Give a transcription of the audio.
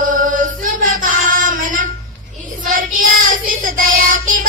शुभकामना। ईश्वर की आशीष दया की।